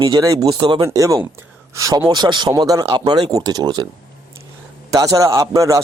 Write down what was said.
নিজেরাই বুঝতে পারবেন এবং সমস্যার সমাধান আপনারাই করতে চলেছেন। তাছাড়া আপনার রাশি।